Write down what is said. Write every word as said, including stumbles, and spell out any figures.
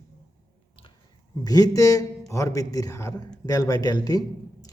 ভিতে ভর বৃদ্ধির হার del by del T.